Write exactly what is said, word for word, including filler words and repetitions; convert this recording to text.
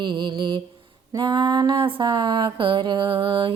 Gyansagar.